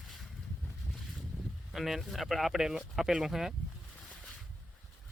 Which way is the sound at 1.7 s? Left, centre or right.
Centre.